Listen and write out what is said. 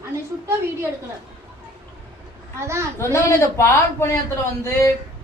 அன்னைக்கு சுட்ட வீடியோ எடுக்கல. அதான் சொந்தங்களே, இந்த பால் பணியாரத்துல வந்து.